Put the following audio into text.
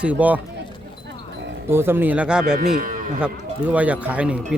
ซื้อบ่ ตัวสำนีราคาแบบนี้นะครับ หรือว่าอยากขายนี่พี่